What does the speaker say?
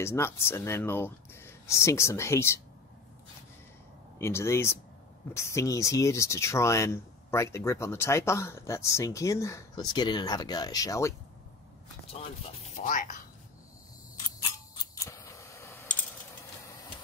Nuts, and then we'll sink some heat into these thingies here just to try and break the grip on the taper. Let that sink in. Let's get in and have a go, shall we? Time for fire.